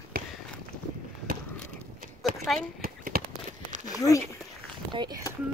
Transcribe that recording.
Looks fine. Alright.